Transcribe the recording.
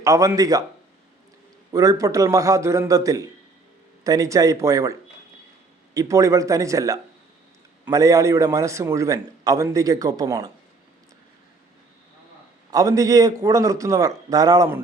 അവന്തിക ഉരുൾപൊട്ടൽ മഹാദുരന്തത്തിൽ തനിച്ചായി പോയവൾ. ഇപ്പോൾ ഇവൾ തനിച്ചല്ല. മലയാളിയുടെ മനസ്സ് മുഴുവൻ അവന്തികയ്ക്കൊപ്പമാണ്. അവന്തികയെ കൂടെ നിർത്തുന്നവർ ധാരാളമുണ്ട്.